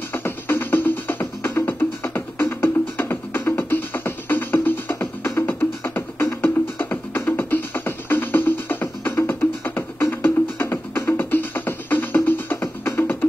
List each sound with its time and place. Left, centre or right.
0.1 s music: left